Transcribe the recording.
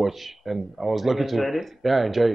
Watch, and I was lucky to. Enjoyed it? Yeah, I enjoyed it.